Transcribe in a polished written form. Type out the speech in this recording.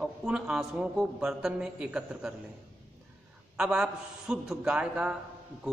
और उन आंसुओं को बर्तन में एकत्र कर लें। अब आप शुद्ध गाय का।